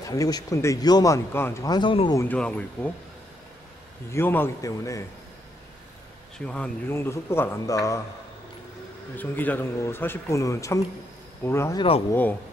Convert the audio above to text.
달리고 싶은데 위험하니까 지금 한 손으로 운전하고 있고 위험하기 때문에 지금 한 이 정도 속도가 난다. 전기자전거 사실 분은 참고를 하시라고.